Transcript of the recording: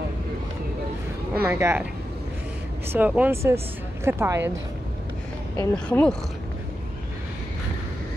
Oh my God. So ons is getired en gemoeg.